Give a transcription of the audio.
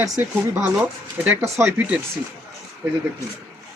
খুবই ভালো। এটা একটা 6 ফিটের সিট। এই যে দেখুন।